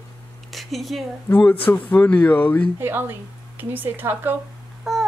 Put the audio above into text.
Yeah. What's so funny, Ollie? Hey, Ollie, can you say taco?